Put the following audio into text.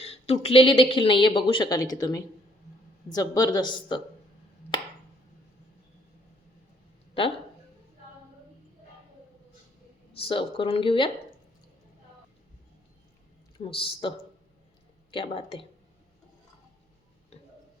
तुटलेली देखील नाही आहे, बघू शकाल इथे तुम्ही. जबरदस्त. आता सर्व करून घेऊयात. मस्त, क्या बात आहे.